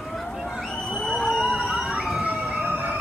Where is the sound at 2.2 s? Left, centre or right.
Right.